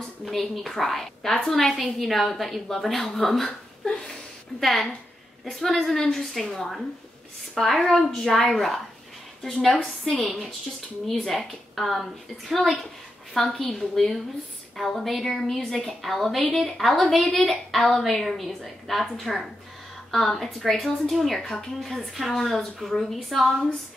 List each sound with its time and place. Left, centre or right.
0.2 s a woman's voice: centre
4.6 s a woman's voice: centre
9.8 s a woman's voice: left
11.1 s a woman's voice: centre